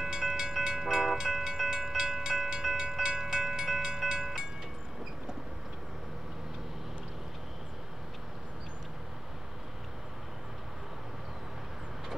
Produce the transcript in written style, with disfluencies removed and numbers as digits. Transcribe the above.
(no speech)